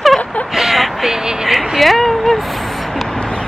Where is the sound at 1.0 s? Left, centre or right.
Centre.